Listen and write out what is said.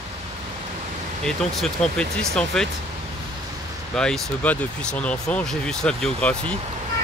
Et donc ce trompettiste, en fait, bah, il se bat depuis son enfant. J'ai vu sa biographie.